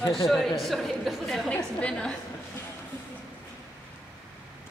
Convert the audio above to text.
Oh, sorry, sorry, ik dacht dat er niks binnen.